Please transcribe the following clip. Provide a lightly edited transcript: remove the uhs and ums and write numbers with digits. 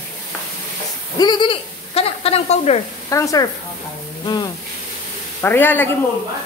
Dili, dili. Kanang powder, kanang surf. Okay. Pareha lagi mo.